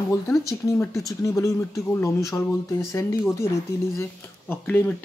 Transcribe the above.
बोलते हैं ना चिकनी मिट्टी, चिकनी बलुई मिट्टी को लोमी सॉइल बोलते हैं। सैंडी होती है रेतीली से, और क्ले मिट्टी।